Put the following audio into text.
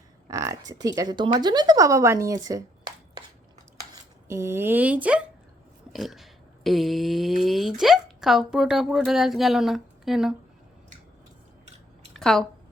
আচ্ছা ঠিক আছে, তোমার জন্যই তো বাবা বানিয়েছে। এই যে, এই যে খাও, পুরোটা পুরোটা গেল না কেন, খাও।